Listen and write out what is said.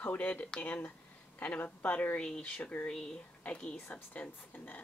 Coated in kind of a buttery, sugary, eggy substance in the